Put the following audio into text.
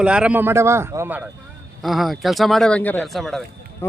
ಆರಂಭ ಮಾಡ್ಯಾವ? ಮಾಡ. ಹಾಂ ಹಾಂ, ಕೆಲಸ ಮಾಡ್ಯಾವ ಹಂಗಾರೆ? ಕೆಲಸ ಮಾಡವೆ.